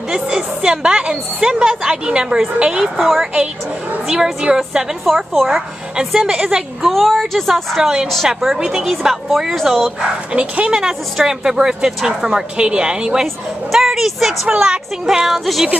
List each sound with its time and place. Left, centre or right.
0.1 s a woman's voice: centre
3.0 s a woman's voice: centre
4.0 s a woman's voice: centre
5.0 s a woman's voice: centre
6.9 s a woman's voice: centre
9.9 s a woman's voice: right; by 15.7 s centre